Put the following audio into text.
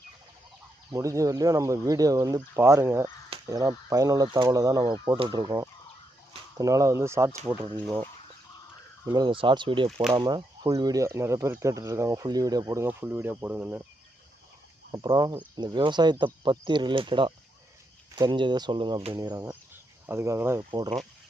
முடிஞ்ச வரலையும் நம்ம வீடியோ வந்து பாருங்கள். ஏன்னா பயனுள்ள தகவலை தான் நம்ம போட்டுட்ருக்கோம். இதனால் வந்து ஷார்ட்ஸ் போட்டுட்ருந்தோம். இனிமேல் இந்த ஷார்ட்ஸ் வீடியோ போடாமல் ஃபுல் வீடியோ நிறைய பேர் கேட்டுட்ருக்காங்க, ஃபுல் வீடியோ போடுங்க, ஃபுல் வீடியோ போடுங்கன்னு. அப்புறம் இந்த விவசாயத்தை பற்றி ரிலேட்டடாக தெரிஞ்சதை சொல்லுங்கள் அப்படிங்கிறாங்க. அதுக்காக தான் இது போடுறோம்.